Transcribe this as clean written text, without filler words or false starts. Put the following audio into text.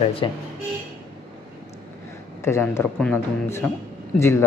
आहे. त्याच्यानंतर पुन्हा तुमचं जिल्हा.